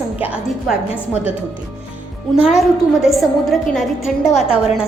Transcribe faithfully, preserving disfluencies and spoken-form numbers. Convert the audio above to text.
संख्या अधिक वाढण्यास मदत होते. उन्हाळा ऋतूमध्ये समुद्रकिनारी थंड वातावरण.